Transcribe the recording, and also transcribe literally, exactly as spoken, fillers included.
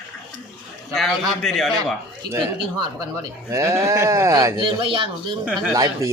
สวัสดีครับ อิ่มเดียวเลยบ่ คิดถึงกินฮอดกันบ่ดิ เออ ลืมแล้วยังลืม หลายปี